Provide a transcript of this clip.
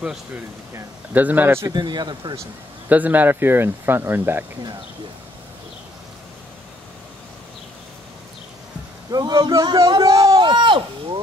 Close to it as you can. Doesn't matter Closer than the other person. Doesn't matter if you're in front or in back. No. Go, go, go, go, go!